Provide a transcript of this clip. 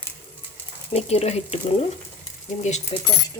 ಮಿಕ್ಕಿರೋ ಹಿಟ್ಟಿಗೂ ನಿಮ್ಗೆ ಎಷ್ಟು ಬೇಕೋ ಅಷ್ಟು.